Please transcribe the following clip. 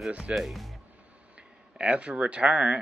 This day. After retiring